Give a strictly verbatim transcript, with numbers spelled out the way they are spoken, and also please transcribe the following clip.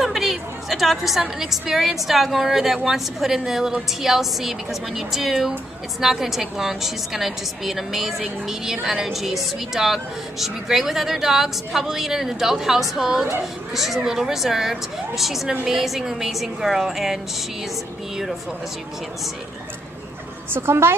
Somebody, a dog for some, an experienced dog owner that wants to put in the little T L C, because when you do, it's not gonna take long. She's gonna just be an amazing, medium energy, sweet dog. She'd be great with other dogs, probably in an adult household, because she's a little reserved. But she's an amazing, amazing girl, and she's beautiful, as you can see. So come by.